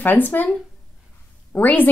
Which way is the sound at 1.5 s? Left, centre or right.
Left.